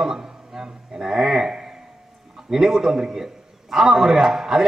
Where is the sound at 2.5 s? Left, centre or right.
Centre.